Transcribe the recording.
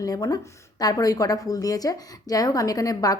নেবো না। তারপর ওই কটা ফুল দিয়েছে। যাই হোক, আমি এখানে।